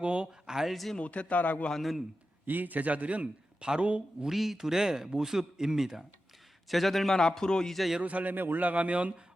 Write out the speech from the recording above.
알지 못했다라고 하는 이 제자들은 바로 우리들의 모습입니다. 제자들만 앞으로 이제 예루살렘에 올라가면